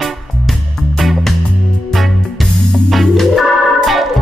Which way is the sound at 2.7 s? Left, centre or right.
Centre.